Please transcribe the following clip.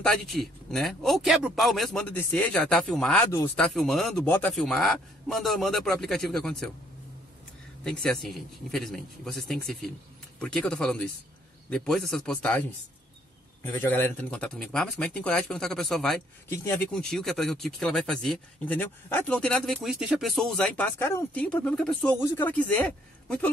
De ti, né? Ou quebra o pau mesmo, manda descer, já tá filmado, está filmando, bota a filmar, manda pro aplicativo que aconteceu. Tem que ser assim, gente, infelizmente. E vocês têm que ser firmes. Por que que eu tô falando isso? Depois dessas postagens, eu vejo a galera entrando em contato comigo. Ah, mas como é que tem coragem de perguntar que a pessoa vai? O que que tem a ver contigo? O que que ela vai fazer? Entendeu? Ah, tu não tem nada a ver com isso, deixa a pessoa usar em paz. Cara, não tem problema que a pessoa use o que ela quiser. Muito pelo